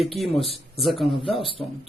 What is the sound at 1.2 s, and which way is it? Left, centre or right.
Speech, left.